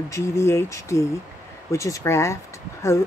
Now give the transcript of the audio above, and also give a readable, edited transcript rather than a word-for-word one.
GVHD, which is graft